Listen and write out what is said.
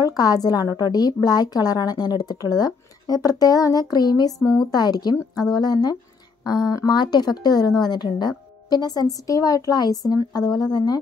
കാജലാണ് കേട്ടോ. Deep black കളറാണ് ഞാൻ എടുത്തിട്ടുള്ളത്. ഇത് പ്രത്യേകത പറഞ്ഞാൽ ക്രീമി സ്മൂത്ത് ആയിരിക്കും. അതുപോലെ തന്നെ മാറ്റ് എഫക്റ്റ് തരുമെന്ന് പറഞ്ഞിട്ടുണ്ട്. പിന്നെ സെൻസിറ്റീവായിട്ടുള്ള ഐസിനും അതുപോലെ തന്നെ.